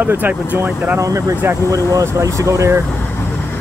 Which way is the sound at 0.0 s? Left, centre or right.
Right.